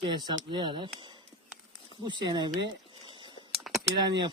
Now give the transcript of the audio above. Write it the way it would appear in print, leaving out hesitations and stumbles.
Hesaplayarak bu sene bir plan.